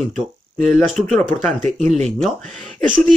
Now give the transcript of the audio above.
La struttura portante in legno e su di